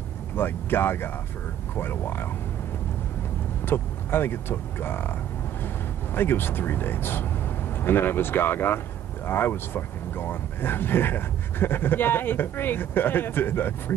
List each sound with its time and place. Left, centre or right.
0.4 s speech: left
3.6 s speech: left
6.1 s speech: left